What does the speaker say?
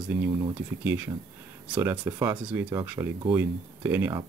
The new notification. So that's the fastest way to actually go in to any app.